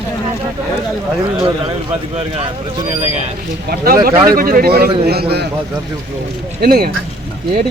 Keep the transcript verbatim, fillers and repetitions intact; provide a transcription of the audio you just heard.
தலைவர் பார்த்துக்குவாருங்க, பிரச்சனை இல்லைங்க. பட்டா மட்டும் கொஞ்சம் ரெடி பண்ணி என்னங்க ஏடி.